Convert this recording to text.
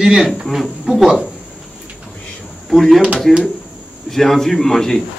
Rien. Pourquoi? Pour rien, parce que j'ai envie de manger.